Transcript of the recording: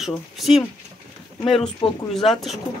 Що, всім миру, спокою, затишку.